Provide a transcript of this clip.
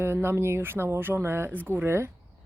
Na mnie już nałożone z góry.